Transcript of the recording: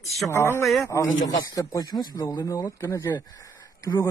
Тиш жок калган го, э? Тиш жок. Деп койчу эмес беле, бул эме болот экен же түбөгө.